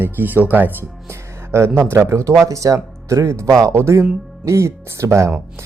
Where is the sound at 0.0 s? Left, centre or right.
Right.